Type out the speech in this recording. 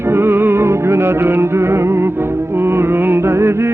Çılgına döndüm uğrunda.